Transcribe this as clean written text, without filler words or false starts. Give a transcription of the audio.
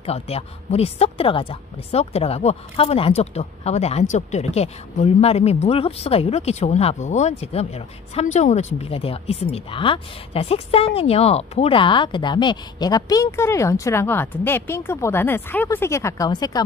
어때요? 물이 쏙 들어가죠. 물이 쏙 들어가고 화분의 안쪽도 이렇게 물마름이 물 흡수가 이렇게 좋은 화분 지금 이렇게 3종으로 준비가 되어 있습니다. 자, 색상은요, 보라, 그 다음에 얘가 핑크를 연출한 것 같은데 핑크보다는 살구색에 가까운 색감.